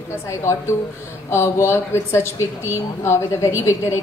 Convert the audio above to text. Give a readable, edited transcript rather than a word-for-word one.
Because I got to work with such big team, with a very big director.